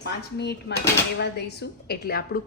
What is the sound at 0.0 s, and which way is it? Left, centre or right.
A woman's voice, left.